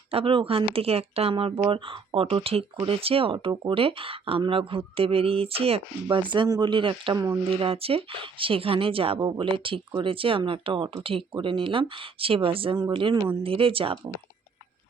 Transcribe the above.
তারপরে ওখান থেকে একটা আমার বর অটো ঠিক করেছে, অটো করে আমরা ঘুরতে বেরিয়েছি। এক বজরংবলীর একটা মন্দির আছে, সেখানে যাব বলে ঠিক করেছে। আমরা একটা অটো ঠিক করে নিলাম, সে বজরংবলীর মন্দিরে যাব।